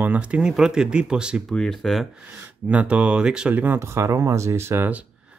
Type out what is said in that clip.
Αυτή είναι η πρώτη εντύπωση που ήρθε. Να το δείξω λίγο, να το χαρώ μαζί σας.